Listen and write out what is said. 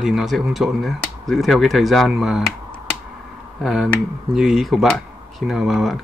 Thì nó sẽ không trộn nữa. Giữ theo cái thời gian mà như ý của bạn. Khi nào mà bạn.